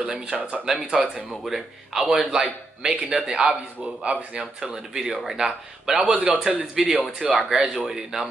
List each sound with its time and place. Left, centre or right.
0.0 s speech: right
4.6 s speech: centre
6.7 s speech: centre